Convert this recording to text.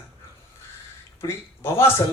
இப்படி பவாசல்.